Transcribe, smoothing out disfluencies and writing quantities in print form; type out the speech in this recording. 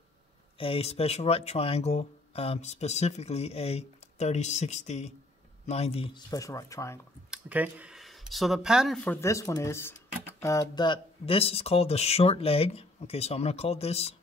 a special right triangle, specifically a 30, 60, 90 special right triangle. Okay, so the pattern for this one is that this is called the short leg. Okay, so I'm going to call this